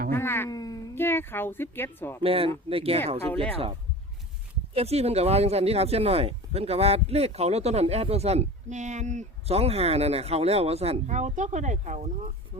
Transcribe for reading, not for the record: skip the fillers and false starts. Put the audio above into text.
นั่นล่ะแก้เขา17สอบ แม่นได้แก้เขา17สอบ FC เพิ่นก็ว่าจังซั่นนี่ครับเส้นหน่อยเพิ่นก็ว่าเลขเขาแล้วต้นนั้นแอดว่าซั่น แมน 25นั่นน่ะเข้าแล้วว่าซั่น เขาตัวก็ได้เขาเนาะ